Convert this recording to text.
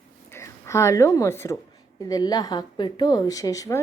ಹಾಲು, ಮೊಸರು ಇದೆಲ್ಲ ಹಾಕಿಬಿಟ್ಟು ವಿಶೇಷವಾಗಿ.